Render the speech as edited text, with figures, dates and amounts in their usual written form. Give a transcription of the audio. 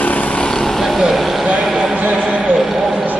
Lekker, 5 6.